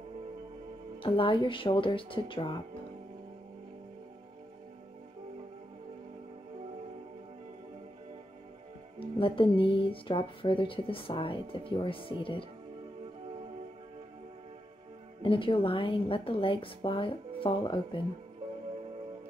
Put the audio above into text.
Allow your shoulders to drop. Let the knees drop further to the sides if you are seated. And if you're lying, let the legs fall open.